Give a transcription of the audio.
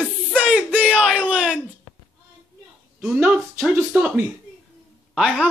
Save the island! Do not try to stop me. I have.